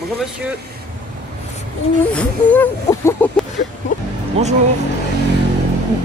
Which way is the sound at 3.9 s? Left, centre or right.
Left.